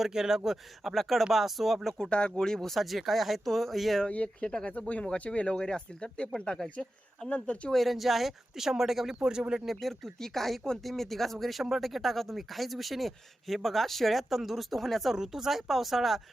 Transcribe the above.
केलेला आपला कडबा असो, आपलं कुटार, गोळी, भुसा जे काय आहे तो एक हे टाकायचं. भुईमुगाचे वेल वगैरे असतील तर ते पण टाकायचे. आणि नंतरची वैरण जी आहे ती 100% आपली 4G bullet Napier, तुती, काही कोणती मेथी घास वगैरे 100% टाका तुम्ही, काहीच विषय नाही. हे बघा, शेळ्या तंदुरुस्त होण्याचा ऋतूच आहे पावसाळा.